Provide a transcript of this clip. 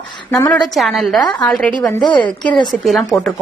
நம்மளோட சேனல்ல ஆல்ரெடி வந்து கீரை ரெசிபி எல்லாம் போட்டிருக்கோம்.